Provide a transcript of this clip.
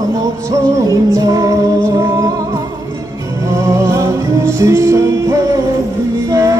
漠蒼茫，雪山撲面。